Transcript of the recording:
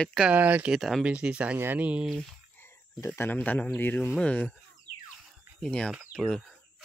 Kita ambil sisanya nih untuk tanam-tanam di rumah. Ini apa?